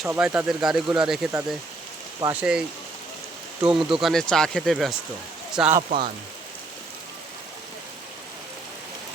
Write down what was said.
সবাই তাদের গাড়িগুলো রেখে তাদের পাশেই টুং দোকানে চা খেতে ব্যস্ত, চা পান।